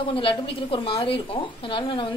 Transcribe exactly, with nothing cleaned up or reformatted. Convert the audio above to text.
கொஞ்சம் லட்டு பிடிக்கிறதுக்கு ஒரு மாதிரி இருக்கும். அதனால நான் வந்து.